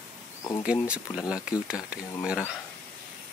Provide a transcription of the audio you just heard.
Mungkin sebulan lagi udah ada yang merah.